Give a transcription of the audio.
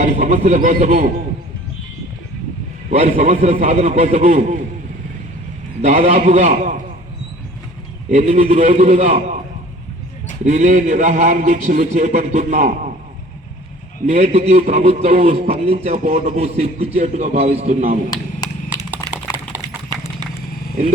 వారి సమస్యల కోసము, వారి సమస్యల సాధన కోసము దాదాపుగా 8 రోజులుగా రిలే నిరాహార దీక్షలు చేపడుతున్న నేటికి ప్రభుత్వము స్పందించకపోవడము సిగ్గుచేటుగా భావిస్తున్నాము.